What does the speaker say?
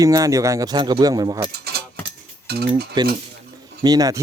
ทีมงานเดียวกันกับช่างกระเบื้องเหมือนบ่ครับ เป็น มีหน้าที่